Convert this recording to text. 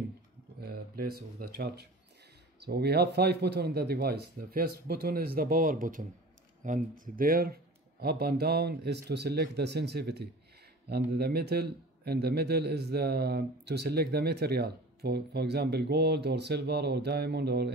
Place of the charge. So we have five buttons on the device. The first button is the power button, and there up and down is to select the sensitivity, and in the middle is to select the material, for example gold or silver or diamond or